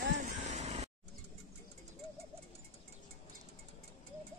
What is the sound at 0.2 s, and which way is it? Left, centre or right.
Vehicle, right.